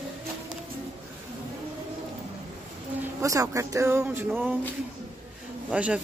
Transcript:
Vou usar o cartão de novo. Loja.